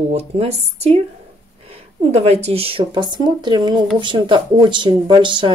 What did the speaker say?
Плотности. Ну, давайте еще посмотрим. Ну, в общем-то, очень большая.